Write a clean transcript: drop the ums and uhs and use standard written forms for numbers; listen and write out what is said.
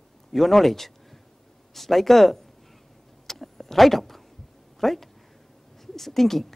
Your knowledge. It's like a write-up, right? It's thinking.